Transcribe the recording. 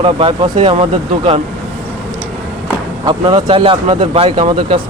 বাইপাসেই আমাদের দোকান। আপনারা চাইলে আপনাদের বাইক আমাদের কাছে।